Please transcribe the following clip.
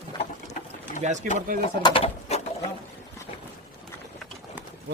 ಈ ಬ್ಯಾಸ್ಗೆ ಬರ್ತಾ ಇದೆ ಸರ್.